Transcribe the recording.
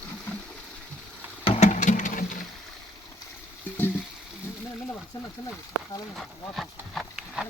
చిన్న చిన్న.